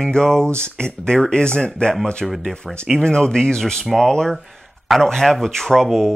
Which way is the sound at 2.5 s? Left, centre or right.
Centre.